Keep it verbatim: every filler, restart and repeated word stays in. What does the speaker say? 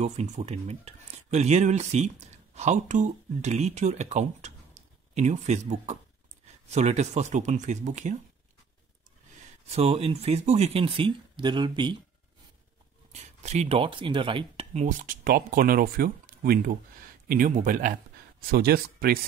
Of infotainment. Well, here you will see how to delete your account in your Facebook. So let us first open Facebook here. So in Facebook you can see there will be three dots in the rightmost top corner of your window in your mobile app. So just press